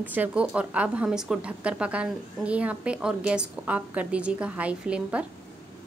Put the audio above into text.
Mixture को। और अब हम इसको ढककर पकाएंगे यहाँ पे, और गैस को आप कर दीजिएगा हाई फ्लेम पर।